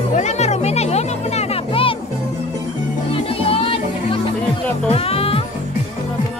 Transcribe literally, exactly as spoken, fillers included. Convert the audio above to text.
Wala marumi na yun. Huwag mo na hanapin. Ano yun? Sige, plato. Ah. Plato.